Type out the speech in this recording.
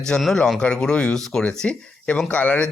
জন্য লঙ্কার গুঁড়ো ইউজ করেছি এবং কালারের।